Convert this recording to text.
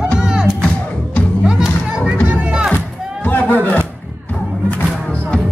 Clap with her.